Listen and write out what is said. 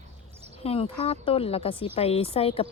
แห้งคาต้นแล้วก็สิไปใส่กระ